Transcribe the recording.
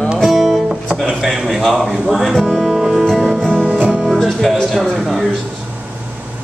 It's been a family hobby of mine. Just passed down through the years.